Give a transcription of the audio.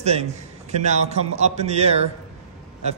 Thing can now come up in the air at